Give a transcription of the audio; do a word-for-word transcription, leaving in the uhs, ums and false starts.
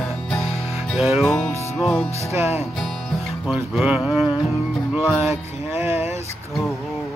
That old smokestack was burned black as coal.